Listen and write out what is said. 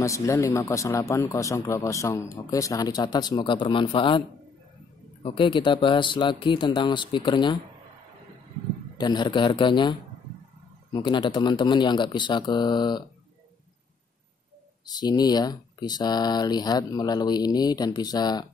59508020. Oke, silahkan dicatat, semoga bermanfaat. Oke, kita bahas lagi tentang speakernya dan harga-harganya. Mungkin ada teman-teman yang nggak bisa ke sini ya, bisa lihat melalui ini dan bisa.